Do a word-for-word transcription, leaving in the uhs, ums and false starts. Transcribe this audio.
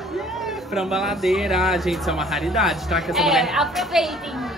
Fran Baladeira, gente, isso é uma raridade, tá? Que essa É, mulher aproveitem.